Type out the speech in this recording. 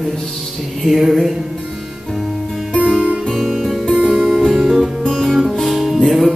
To hear it. Never.